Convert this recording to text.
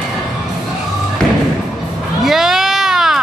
Yeah!